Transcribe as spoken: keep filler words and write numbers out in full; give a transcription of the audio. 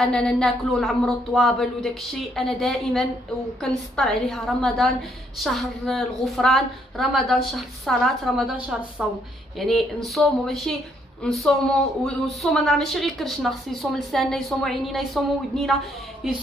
اننا ناكلو ونعمرو الطوابل وداك الشيء. أنا دائما وكنسطر عليها رمضان شهر الغفران، رمضان شهر الصلاة، رمضان شهر الصوم. يعني نصوموا ماشي نصوموا، والصوم أنا ماشي غير كرشنا، خص يصوم لساننا، يصوموا عينينا، يصوموا ودنينا.